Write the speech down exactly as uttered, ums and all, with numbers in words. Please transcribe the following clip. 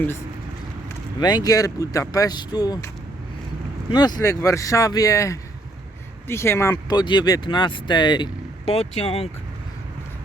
Z Węgier, Budapesztu. Nocleg w Warszawie. Dzisiaj mam po dziewiętnastej pociąg.